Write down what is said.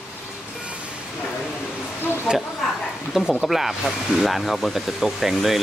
ต้มขมกับลาบครับ ร้านเขาเปิ้นก็จะตกแต่งด้วย